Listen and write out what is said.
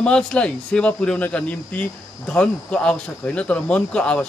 समाजलाई सेवा पुर्याउनका निम्ति धनको आवश्यक होइन, तर मनको आवश्यक।